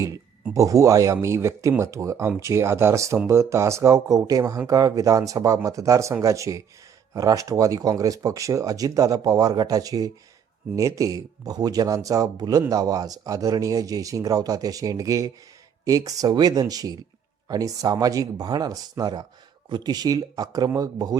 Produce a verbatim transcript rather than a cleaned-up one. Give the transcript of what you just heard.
बहुआयामी व्यक्तिमत्व, आमचे आधारस्तंभ, तासगाव कवठे महांकाळ विधानसभा मतदारसंघाचे राष्ट्रवादी काँग्रेस पक्ष अजितदादा पवार गटाचे नेते, बहुजनांचा बुलंद आवाज आदरणीय जयसिंगराव तात्या शेंडगे, एक संवेदनशील आणि सामाजिक भान असणारा कृतिशील, आक्रमक, बहु.